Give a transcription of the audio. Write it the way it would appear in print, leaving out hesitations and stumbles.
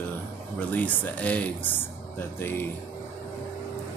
Release the eggs that they